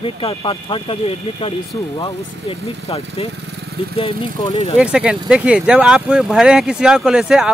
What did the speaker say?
Admit card part third का जो admit card issue हुआ, उस एडमिट कार्ड पे विद्या इवनिंग कॉलेज। एक सेकेंड, देखिए, जब आप भरे हैं किसी और कॉलेज से,